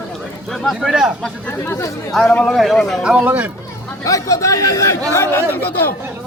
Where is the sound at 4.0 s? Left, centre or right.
Left.